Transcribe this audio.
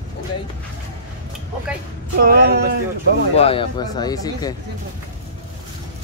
Ok. Ok. Vaya, pues ahí sí que.